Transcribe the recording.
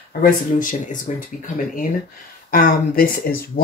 A resolution is going to be coming in. This is